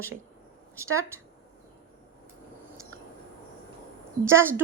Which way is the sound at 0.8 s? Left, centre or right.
Centre.